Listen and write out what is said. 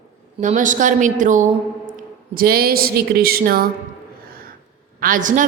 નમસ્કાર મિત્રો, જય શ્રી કૃષ્ણ. આજના